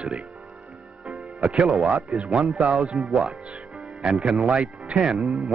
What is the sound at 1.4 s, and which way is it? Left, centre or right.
Speech, centre.